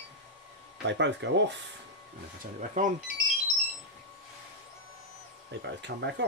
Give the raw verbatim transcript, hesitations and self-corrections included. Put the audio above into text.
They both go off, and if I turn it back on, they both come back on.